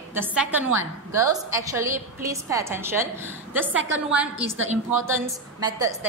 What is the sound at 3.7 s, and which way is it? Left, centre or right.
Speech, right.